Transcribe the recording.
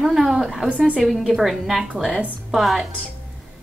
I don't know, I was gonna say we can give her a necklace, but